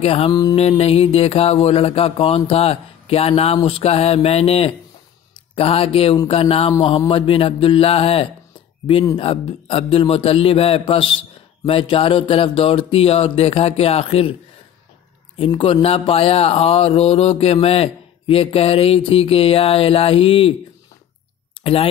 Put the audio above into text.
कि हमने नहीं देखा वो लड़का कौन था, क्या नाम उसका है। मैंने कहा कि उनका नाम मोहम्मद बिन अब्दुल्ला है, बिन अब्दुल मुत्तलिब है। पस मैं चारों तरफ दौड़ती और देखा कि आखिर इनको ना पाया और रो रो के मैं ये कह रही थी कि या इलाही।